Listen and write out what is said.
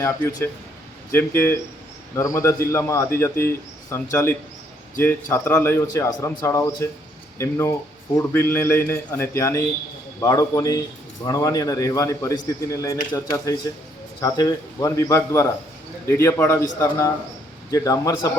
આપ્યું છે. જેમ કે નર્મદા જિલ્લામાં આદિજાતિ સંચાલિત જે છાત્રાલયો છે, આશ્રમ શાળાઓ છે, એમનું ફૂડ બિલને લઈને અને ત્યાંની બાળકોની ભણવાની અને રહેવાની પરિસ્થિતિને લઈને ચર્ચા થઈ છે. સાથે વન વિભાગ દ્વારા ડેડિયાપાડા વિસ્તારના જે ડામર સપાટી.